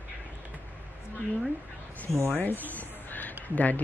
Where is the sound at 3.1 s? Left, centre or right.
Left.